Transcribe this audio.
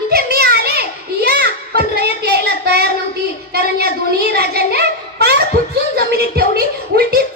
इथे मी आले या, पण रयत यायला तयार नव्हती, कारण या दोन्ही राजांनी पार खुपसून जमिनीत ठेवली, उलटी.